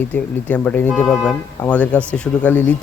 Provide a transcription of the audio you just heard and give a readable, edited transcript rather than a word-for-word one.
Lithium battery নিতে পারবেন। আমাদের কাছে শুধু খালি।